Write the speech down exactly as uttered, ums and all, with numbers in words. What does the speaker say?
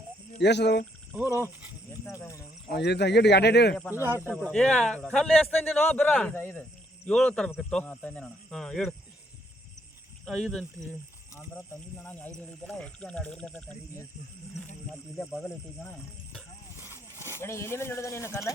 ಎಷ್ಟು ಅದಾವು? ಹ್ಞೂ. ಇದು ಇಡು, ಎರಡು ಎರಡು. ಏ, ಕಲ್ಲು ಎಷ್ಟು ತಂದಿನೋ ಬರ? ಐದು. ಏಳು ತರ್ಬೇಕಿತ್ತು. ಹಾಂ, ತಂದೆ ಅಣ್ಣ. ಹಾಂ, ಇಡು. ಐದಂತಿ. ಅಂದ್ರೆ ತಂದಿದ್ದಣ್ಣ, ನೀ ಐದು ಹೇಳಿದ್ದಲ್ಲ, ಹೆಚ್ಚಿಗೆ ಒಂದು ಎರಡು ಇರ್ಲತ್ತ ತಂದಿದ್ನಿ. ಮತ್ತೆ ಇಲ್ಲೇ ಬಗಲ್ ಇಟ್ಟಿದ್ದಣ್ಣ. ಎಲೆ ಮೇಲೆ ನೋಡಿದ ನಿನ್ನ ಕಲ್ಲ.